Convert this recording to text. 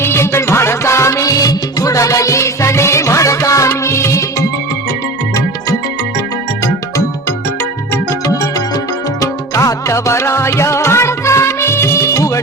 எங்கள் மாடசாமி, சுடல ஈசனே மாடசாமி. காத்தவராயா.